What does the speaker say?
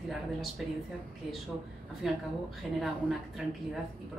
Tirar de la experiencia, que eso al fin y al cabo genera una tranquilidad y por